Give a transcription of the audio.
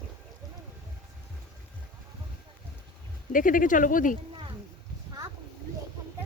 দেখে দেখে চলো বৌদি।